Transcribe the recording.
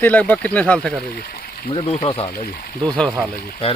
लगभग कितने साल से कर रही है? मुझे दूसरा साल है जी। दूसरा साल है जी। पहले।